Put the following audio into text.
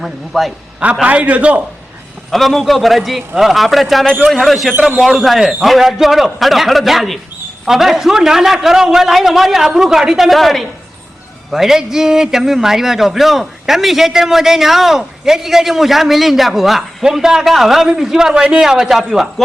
મને હું પાઈ. આ પાઈ દેજો. હવે હું કહું ભરતજી, આપણે ચા ના પીવો, હેડો, ક્ષેત્ર મોડું થાય. હવે હેડજો, હેડો. હેડો હેડો જનાજી. હવે શું ના ના કરો, હોય લાઈન અમારી આબરૂ કાઢી તમે તો. તાણી. ભરતજી, તમે મારી વાત સાંભળો, તમે ખેતરમાં જઈને આવો એટલી ઘડી હું ચા મિલીને રાખું. હા. ફૂમતા કાકા, હવે અમે બીજી વાર હોય નહીં આવે ચા પીવા.